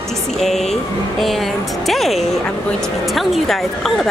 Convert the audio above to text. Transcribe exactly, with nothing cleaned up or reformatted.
D C A, and today I'm going to be telling you guys all about